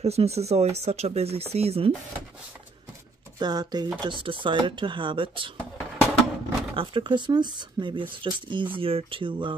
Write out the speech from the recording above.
Christmas is always such a busy season that they just decided to have it after Christmas. Maybe it's just easier to